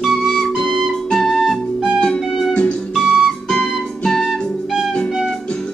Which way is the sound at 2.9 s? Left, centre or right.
Centre.